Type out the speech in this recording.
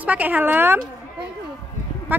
Pakai helm.